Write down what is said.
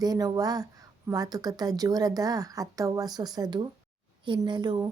ಇದೇನವ್ವ ಮಾತುಕತ ಜೋರದ ಅತ್ತವ್ವ ಸೊಸದು ಎನ್ನಲು.